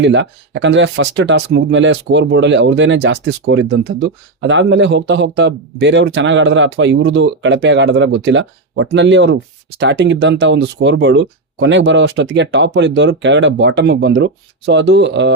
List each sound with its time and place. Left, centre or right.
0.0 s speech: right